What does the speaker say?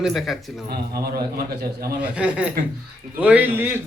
দেখাচ্ছিলাম। হ্যাঁ, আমার কাছে আছে, আমারও আছে। ওই লিস্ট।